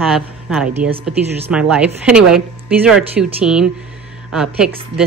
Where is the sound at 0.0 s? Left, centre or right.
Centre.